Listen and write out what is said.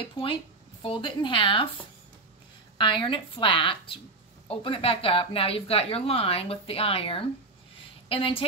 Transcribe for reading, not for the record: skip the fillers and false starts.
Point, fold it in half, iron it flat, open it back up. Now you've got your line with the iron. And then take